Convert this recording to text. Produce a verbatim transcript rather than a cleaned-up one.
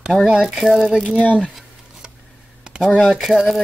Now we're gonna cut it again. Now we're gonna cut it.